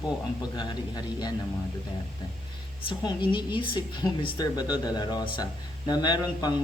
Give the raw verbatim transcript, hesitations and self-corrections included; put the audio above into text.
Po ang paghahari-harian ng mga Duterte. So kung iniisip mo, Mister Bato de la Rosa, na meron pang